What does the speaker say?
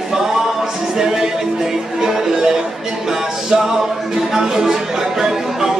Falls. Is there anything good left in my soul? I'm losing my grip on.